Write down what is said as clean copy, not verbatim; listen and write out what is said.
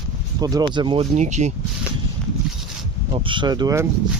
Po drodze młodniki obszedłem.